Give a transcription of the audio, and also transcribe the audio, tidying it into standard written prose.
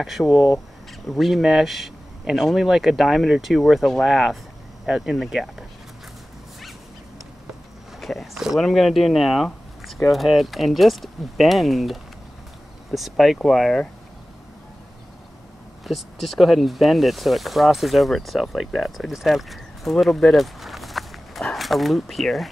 Actual remesh and only like a diamond or two worth of lath in the gap. Okay, so what I'm going to do now is go ahead and just bend the spike wire. Just go ahead and bend it so it crosses over itself like that. So I just have a little bit of a loop here.